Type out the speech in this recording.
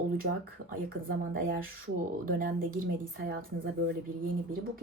Olacak yakın zamanda, eğer şu dönemde girmediyse hayatınıza böyle bir yeni biri, bu.